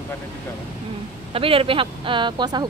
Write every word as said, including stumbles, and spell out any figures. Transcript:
Hmm. Tapi dari pihak uh, kuasa hukum.